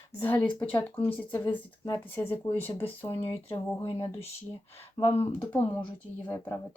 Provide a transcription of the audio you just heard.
Взагалі, з початку місяця ви зіткнетеся з якоюсь безсонню і тривогою на душі. Вам допоможуть її виправити.